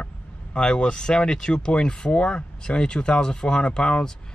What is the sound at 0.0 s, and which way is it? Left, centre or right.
Speech, left.